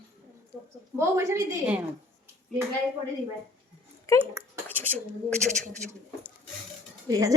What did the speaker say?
Bo waisa ridi. Ribai, pore ribai. Kai.